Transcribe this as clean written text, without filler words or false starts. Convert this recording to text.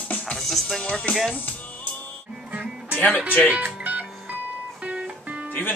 How does this thing work again? Damn it, Jake! Do you even